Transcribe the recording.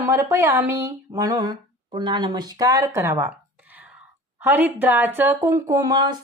समर्पयामी म्हणून पुन्हा नमस्कार करावा. हरिद्राचं कुंकुम.